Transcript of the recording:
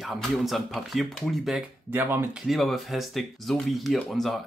Wir haben hier unseren Papier-Polybag, der war mit Kleber befestigt, so wie hier unser